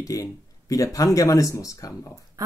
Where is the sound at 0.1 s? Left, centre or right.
Left.